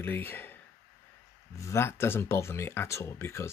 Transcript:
That doesn't bother me at all because